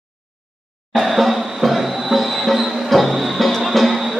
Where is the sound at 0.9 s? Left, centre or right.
Centre.